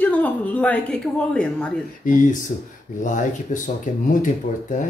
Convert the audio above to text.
De novo, like aí que eu vou lendo, marido. Isso, like, pessoal, que é muito importante.